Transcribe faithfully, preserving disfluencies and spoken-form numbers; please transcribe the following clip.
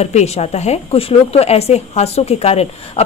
पेश आता है। कुछ लोग तो ऐसे हादसों के कारण।